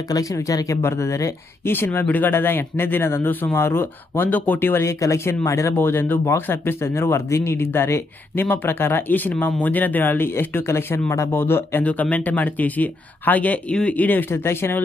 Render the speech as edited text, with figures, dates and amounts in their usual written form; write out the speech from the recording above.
Collection ವಿಚಾರಕ್ಕೆ ಬರೆದರೆ ಈ ಸಿನಿಮಾ ಬಿಡುಗಡೆಯಾದ 8ನೇ ದಿನದಂದು ಸುಮಾರು 1 ಕೋಟಿವರೆಗೆ ಕಲೆಕ್ಷನ್ ಮಾಡಿರಬಹುದೆಂದು ಬಾಕ್ಸ್ ಆಫೀಸ್ ತಜ್ಞರು ವರದಿ ನೀಡಿದ್ದಾರೆ. ನಿಮ್ಮ ಪ್ರಕಾರ ಈ ಸಿನಿಮಾ ಮುಂದಿನ ದಿನಗಳಲ್ಲಿ ಎಷ್ಟು ಕಲೆಕ್ಷನ್ ಮಾಡಬಹುದು ಎಂದು ಕಮೆಂಟ್ ಮಾಡಿ ತಿಳಿಸಿ. ಹಾಗೆ ಈ ವಿಡಿಯೋ ಇಷ್ಟ ತಕ್ಷಣ.